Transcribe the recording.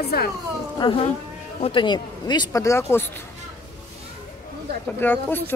Ага. Вот они, видишь, под лакост. Ну да, под лакост.